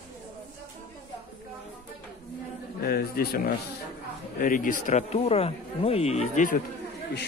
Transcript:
Здесь у нас регистратура. Ну и здесь вот еще.